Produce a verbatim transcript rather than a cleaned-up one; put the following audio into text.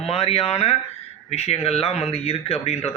மாதிரியான விஷயங்கள்லாம் வந்து இருக்குது அப்படின்றத.